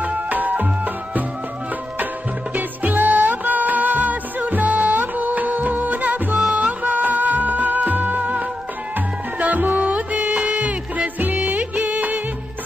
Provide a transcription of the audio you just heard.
Και σκλάβα σου να μουν ακόμα, θα μου δείχνες λίγη.